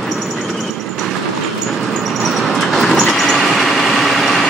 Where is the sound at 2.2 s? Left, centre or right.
Centre.